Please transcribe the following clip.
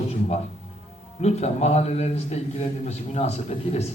Borcum var. Lütfen mahallelerinizde ilgilendirmesi münasebetiyle.